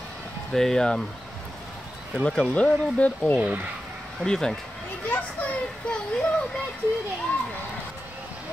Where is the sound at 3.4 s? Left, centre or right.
Right.